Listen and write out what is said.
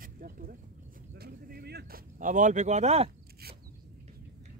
अब बॉल फेंकवा था।